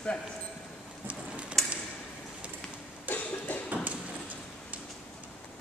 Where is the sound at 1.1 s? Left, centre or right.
Right.